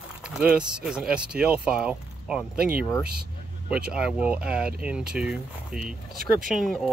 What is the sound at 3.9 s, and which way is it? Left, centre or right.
Speech, centre.